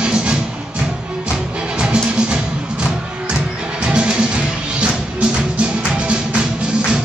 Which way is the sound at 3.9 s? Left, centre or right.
Centre.